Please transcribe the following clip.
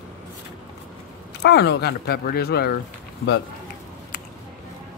I don't know what kind of pepper it is, whatever. But.